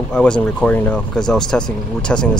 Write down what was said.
I wasn't recording though, because I was testing. We're testing the